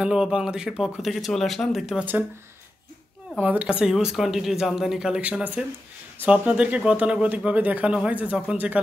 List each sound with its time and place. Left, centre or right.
0.0 s speech: centre
3.3 s speech: right
3.6 s speech: centre
5.2 s speech: centre